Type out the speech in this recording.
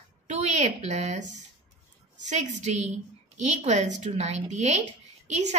2a plus 6d equals to 98. ఈ